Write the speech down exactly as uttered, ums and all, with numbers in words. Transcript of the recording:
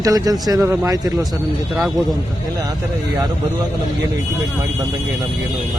Intelligence ಏನಾದ್ರು ಮಾಹಿತಿ ಇರಲ್ಲ ಸರ್ ನಿಮಗೆ, ಈ ಥರ ಆಗ್ಬೋದು ಅಂತ? ಇಲ್ಲ, ಆ ಥರ ಯಾರು ಬರುವಾಗ ನಮಗೇನು ಇಂಟಿಮೇಟ್ ಮಾಡಿ ಬಂದಂಗೆ ನಮಗೇನು.